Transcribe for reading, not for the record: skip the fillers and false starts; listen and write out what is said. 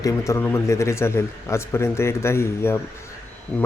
मित्रांनो म्हणले तरी चालेल. आजपर्यंत एकदाही या.